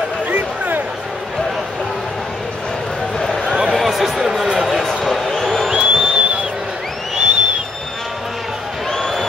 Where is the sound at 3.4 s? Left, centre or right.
Right.